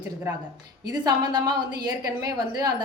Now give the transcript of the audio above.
வச்சிருக்கிறாங்க. இது சம்மந்தமாக வந்து ஏற்கனவே வந்து அந்த